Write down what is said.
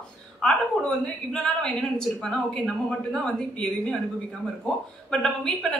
ஆட்டப்போடு வந்து இவ்வளோ நேரம் அவன் என்ன நினைச்சிருப்பானா, ஓகே நம்ம மட்டும் தான் வந்து இப்படி எதுவுமே அனுபவிக்காம இருக்கோம், பட் நம்ம மீட் பண்ண